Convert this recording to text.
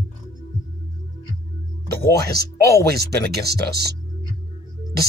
The war has always been against us. The